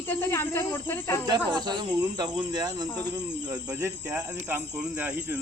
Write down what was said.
तरी आमचा रोड तरी चांगला. सध्या पावसाचं मुरुम टाकून द्या, नंतर तुम्ही बजेट घ्या आणि काम करून द्या, हीच.